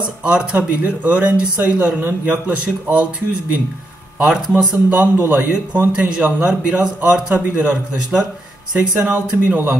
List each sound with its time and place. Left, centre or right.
0.0 s a man's voice: centre
5.1 s a man's voice: right
5.5 s a man's voice: centre